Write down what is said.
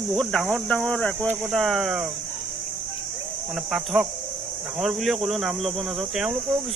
বহুত ডাঙৰ ডাঙৰ একো একোটা মানে পাঠক, ডাঙৰ বুলিয়ে ক'লেও নাম ল'ব নাযাওঁ, তেওঁলোকেও।